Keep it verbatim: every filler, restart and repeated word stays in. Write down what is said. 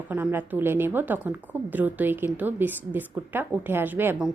যখন আমরা তুলে নেব তখন খুব দ্রুতই কিন্তু বিস্কুটটা উঠে আসবে এবং।